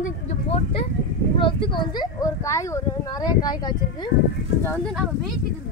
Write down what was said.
இங்கே போட்டு இவ்வளோத்துக்கு வந்து ஒரு காய், ஒரு நிறைய காய் காய்ச்சிருக்கு. இதை வந்து நாங்கள் வீட்டுக்கு.